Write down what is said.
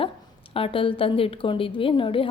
ಆಟೋಲ್ಲಿ ತಂದು ಇಟ್ಕೊಂಡಿದ್ವಿ ನೋಡಿ.